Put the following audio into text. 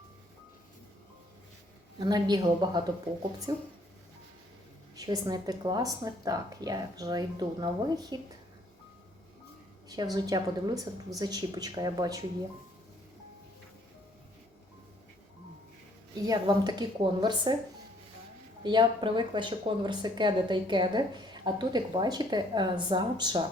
Набігло багато покупців. Щось знайти класне. Так, я вже йду на вихід. Ще взуття подивлюся, тут зачіпочка, я бачу, є. І як вам такі конверси? Я привикла, що конверси кеди та й кеди, а тут, як бачите, замша.